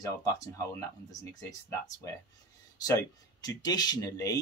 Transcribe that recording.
Our buttonhole and that one doesn't exist, that's where. So traditionally,